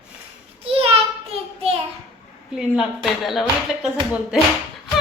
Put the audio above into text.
Clean लागतंय त्याला. बघितलं कसं बोलते.